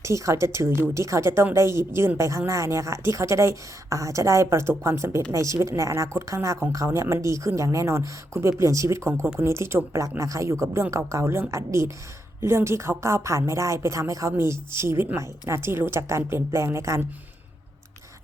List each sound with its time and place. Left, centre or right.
0.0 s speech: right